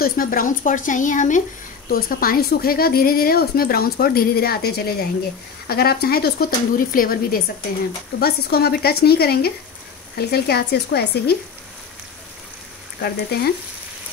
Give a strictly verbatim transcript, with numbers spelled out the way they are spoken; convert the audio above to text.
तो इसमें brown spots चाहिए हमें, तो इसका पानी सूखेगा धीरे धीरे और उसमें ब्राउन स्पॉट धीरे धीरे आते चले जाएंगे। अगर आप चाहें तो उसको तंदूरी फ्लेवर भी दे सकते हैं। तो बस इसको हम अभी टच नहीं करेंगे, हल्के हल्के हाथ से इसको ऐसे ही कर देते हैं।